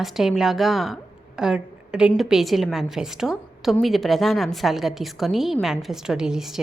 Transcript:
Last time లాగా 2 పేజీల manifesto, 9 ప్రధాన అంశాలుగా తీసుకొని మేనిఫెస్టో రిలీజ్.